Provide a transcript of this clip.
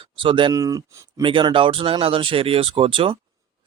So then మీకు ఏమైనా doubts ఉన్నా కానీ నాతో షేర్ చేసుకోవచ్చు.